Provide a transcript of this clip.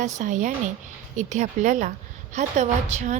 साहाय्याने इथे आपल्याला हा तवा छान.